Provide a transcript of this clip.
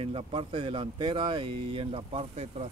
En la parte delantera y en la parte trasera.